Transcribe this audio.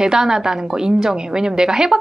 대단하다는 거 인정해요. 왜냐면 내가 해봤기